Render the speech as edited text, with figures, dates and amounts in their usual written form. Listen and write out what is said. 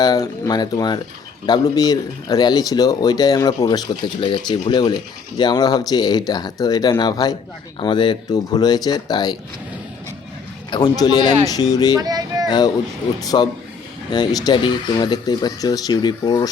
মানে তোমার ডাব্লিউবির র্যালি ছিল, ওইটাই আমরা প্রবেশ করতে চলে যাচ্ছি ভুলে ভুলে, যে আমরা ভাবছি এইটা, তো এটা না ভাই, আমাদের একটু ভুল হয়েছে। তাই এখন চলে এলাম সিউড়ি উৎসব স্টাডি। তোমরা দেখতেই পাচ্ছ সিউড়ি পৌর।